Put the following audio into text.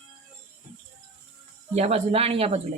या बाजूला आणि या बाजूला.